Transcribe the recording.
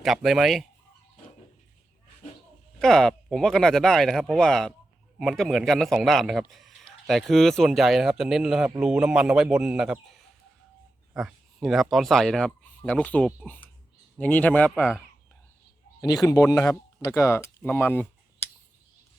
กลับได้ไหม ก็ผมว่าก็น่าจะได้นะครับ เพราะว่ามันก็เหมือนกันทั้งสองด้านนะครับ แต่คือส่วนใหญ่นะครับ จะเน้นนะครับรูน้ำมันเอาไว้บนนะครับ อ่ะนี่นะครับ ตอนใส่นะครับ อย่างลูกสูบ อย่างนี้ใช่ไหมครับ อันนี้ขึ้นบนนะครับ แล้วก็น้ำมัน